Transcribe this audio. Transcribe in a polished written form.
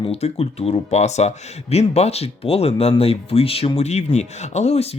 Культуру паса. Він бачить поле на найвищому рівні, але ось.